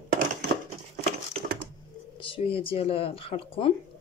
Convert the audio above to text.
شوية ديال الخرقوم.